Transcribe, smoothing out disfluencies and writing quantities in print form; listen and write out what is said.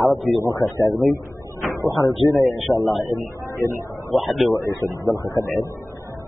Xaaladii markaas taagnay, waxaan rajaynayaa insha Allah in wax dhiba aysan dalka ka dhicin.